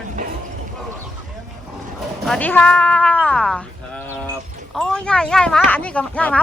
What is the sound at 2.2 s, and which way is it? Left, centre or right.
Cat, centre.